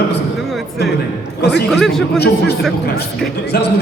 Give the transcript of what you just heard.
Думаю, це Добрий день. коли вже понесуть закуски. Зараз ми.